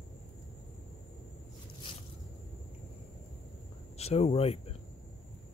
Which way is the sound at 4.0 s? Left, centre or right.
Left.